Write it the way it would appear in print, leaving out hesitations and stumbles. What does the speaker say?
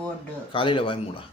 காலையில் வாய்மூடா.